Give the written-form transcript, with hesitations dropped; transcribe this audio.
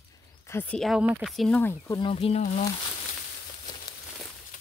ค่ะสิเอามันก็สิน้อยพุ้นเนาะพี่น้องเนาะ